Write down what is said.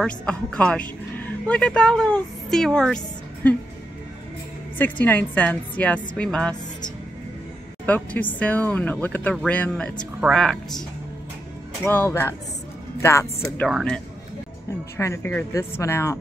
Oh gosh, look at that little seahorse. 69 cents. Yes, we must. Spoke too soon. Look at the rim. It's cracked. Well, that's a darn it. I'm trying to figure this one out.